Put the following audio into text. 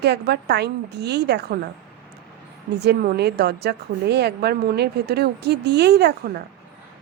একবার টাইম দিয়েই দেখো না, নিজের মনের দরজা খুলে একবার মনের ভেতরে উঁকি দিয়েই দেখো না।